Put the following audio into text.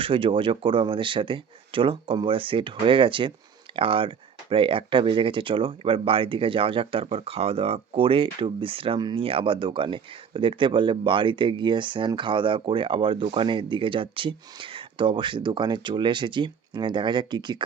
অবশ্যই যোগাযোগ করো আমাদের সাথে। চলো, কম্বোটা সেট হয়ে গেছে আর প্রায় 1টা বেজে গেছে। চলো এবার বাড়ির দিকে যাওয়া যাক, তারপর খাওয়া দাওয়া করে একটু বিশ্রাম নিয়ে আবার দোকানে। তো দেখতে পারলে বাড়িতে গিয়ে স্নান খাওয়া দাওয়া করে আবার দোকানের দিকে যাচ্ছি। তো অবশ্যই দোকানে চলে এসেছি, দেখা যাক কী কী।